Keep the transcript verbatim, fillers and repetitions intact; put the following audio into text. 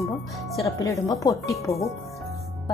സിറപ്പിലിടുമ്പോൾ പൊട്ടിപ്പോകും.